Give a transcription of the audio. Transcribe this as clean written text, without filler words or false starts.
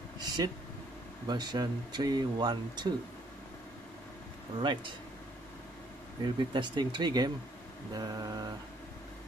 Sheet version 3.1.2. Alright, we'll be testing three games. The